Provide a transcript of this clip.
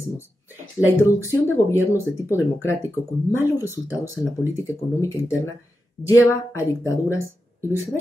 La introducción de gobiernos de tipo democrático con malos resultados en la política económica interna lleva a dictaduras y viceversa.